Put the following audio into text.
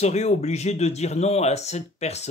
Serez obligé de dire non à cette personne.